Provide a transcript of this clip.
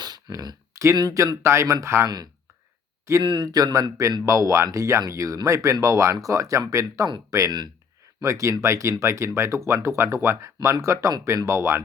กินจนไตมันพัง กินจนมันเป็นเบาหวานที่ยั่งยืน ไม่เป็นเบาหวานก็จำเป็นต้องเป็น เมื่อกินไปกินไปกินไปทุกวันทุกวันทุกวัน มันก็ต้องเป็นเบาหวาน